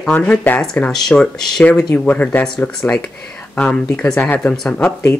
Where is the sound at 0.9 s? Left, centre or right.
Centre.